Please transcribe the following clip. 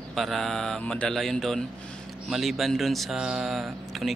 Para madala yun doon. Maliban doon sa